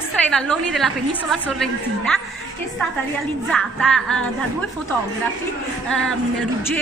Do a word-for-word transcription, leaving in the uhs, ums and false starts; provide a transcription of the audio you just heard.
I Valloni della Penisola Sorrentina, che è stata realizzata eh, da due fotografi, ehm, Ruggero